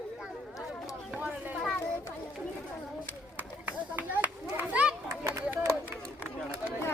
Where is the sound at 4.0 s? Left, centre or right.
Right.